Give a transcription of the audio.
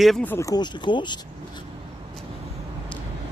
Haven for the coast to coast.